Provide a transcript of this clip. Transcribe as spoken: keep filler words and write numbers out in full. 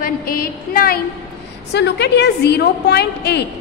Eight nine. So look at here, zero point eight.